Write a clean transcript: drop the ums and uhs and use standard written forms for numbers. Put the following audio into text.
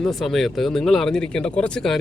സമയത്ത് നിങ്ങൾ അറിഞ്ഞിരിക്കേണ്ട കുറച്ച്.